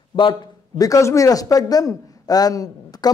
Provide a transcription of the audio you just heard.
But because we respect them and come.